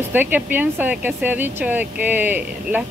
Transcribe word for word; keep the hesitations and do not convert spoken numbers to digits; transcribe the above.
¿Usted qué piensa de que se ha dicho de que las